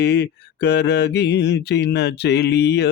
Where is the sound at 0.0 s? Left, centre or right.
Left.